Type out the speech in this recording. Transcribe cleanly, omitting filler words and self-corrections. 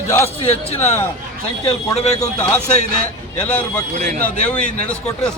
ಜಾಸ್ತಿ ಹೆಚ್ಚಿನ ಸಂಖ್ಯೆಯಲ್ಲಿ ಕೊಡಬೇಕು ಅಂತ ಆಸೆ ಇದೆ. ಎಲ್ಲರೂ ಭಕ್ತರಿಂದ ದೇವಿ ನಡೆಸ್ಕೊಟ್ರೆ.